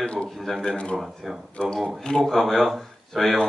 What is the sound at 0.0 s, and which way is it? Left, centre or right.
Speech, left.